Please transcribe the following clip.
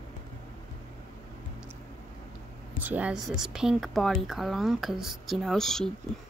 She has this pink body color because, you know, she